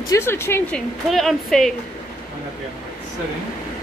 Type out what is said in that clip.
It's usually changing. Put it on fade. Might not be on the right setting.